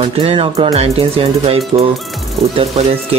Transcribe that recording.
29 अक्टूबर 1975 को उत्तर प्रदेश के।